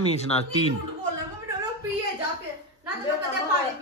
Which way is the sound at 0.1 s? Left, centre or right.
Left.